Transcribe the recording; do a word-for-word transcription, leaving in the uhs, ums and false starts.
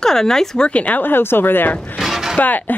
Got a nice working outhouse over there. But